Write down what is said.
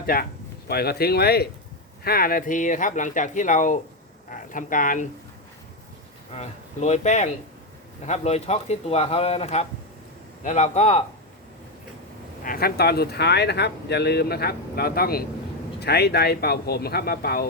จะปล่อยเขาทิ้งไว้ 5 นาทีนะครับ หลังจากที่เรา ทำการ โรยแป้ง นะครับโรยชอล์กที่ตัวเขาแล้วนะครับ แล้วเราก็ ขั้นตอนสุดท้ายนะครับ อย่าลืมนะครับ เราต้อง ใช้ไดร์เป่าผมนะครับ มาเป่า